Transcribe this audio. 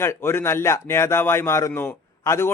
ഒരു നല്ല നേതാവായി മാറുന്നു. അതുകൊണ്ട്.